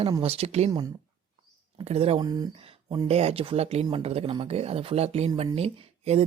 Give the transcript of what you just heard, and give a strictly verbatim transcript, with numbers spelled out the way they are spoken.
நம்ம first clean பண்ணணும். கிட்டத்தட்ட one one day ஆச்சு ஃபுல்லாக க்ளீன் பண்ணுறதுக்கு நமக்கு. அதை ஃபுல்லாக க்ளீன் பண்ணி எது.